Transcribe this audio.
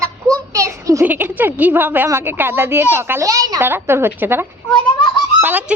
খুব টেস্টি। দেখেছো কিভাবে আমাকে কাদা দিয়ে ঠকালো? তারা তোর হচ্ছে, তারা পালাচ্ছে।